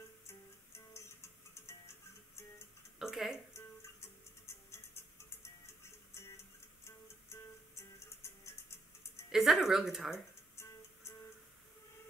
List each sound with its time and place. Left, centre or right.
0.3 s music: left
3.0 s a sound: centre
6.1 s music: left
9.3 s speech: centre
10.5 s music: left